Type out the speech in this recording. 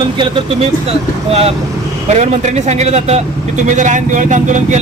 केलं तर तुम्ही परिवहन मंत्र्यांनी सांगितलं जातं की तुम्ही जर ऐन दिवाळीत आंदोलन केलं.